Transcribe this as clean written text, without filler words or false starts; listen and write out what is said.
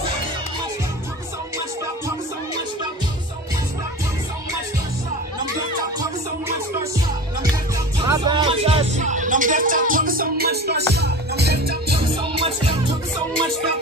My bad, Sassy.